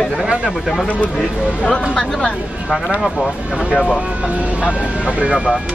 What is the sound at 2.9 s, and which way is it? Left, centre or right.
Speech, centre.